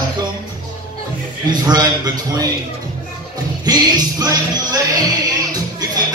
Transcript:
He's right in between. He's splitting lanes. If you